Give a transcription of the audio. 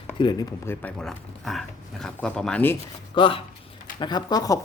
ที่เหลือนี่ผมเคยไปหมดละนะครับ ก็ประมาณนี้ก็ นะครับก็ขอบ